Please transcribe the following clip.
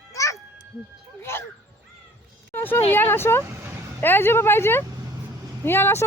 আসো হিয়ান, আসো। এই যে বাবা, এই যে হিয়ান, আসো।